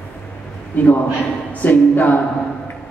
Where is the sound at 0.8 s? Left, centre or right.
Left.